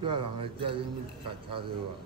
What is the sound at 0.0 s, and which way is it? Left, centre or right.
Speech, centre.